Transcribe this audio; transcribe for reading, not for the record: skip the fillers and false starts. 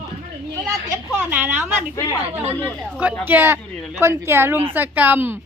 เวลาเจ็บคอหนาหนาวมันนี่คือหัวเจ้าลูก คนแก่ คนแก่ลุมสกรรม